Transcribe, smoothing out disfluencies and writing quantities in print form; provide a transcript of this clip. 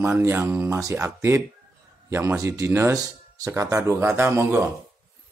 Yang masih aktif, yang masih dinas, sekata dua kata monggo.